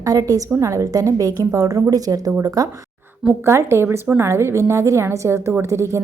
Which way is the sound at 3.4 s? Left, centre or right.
Right.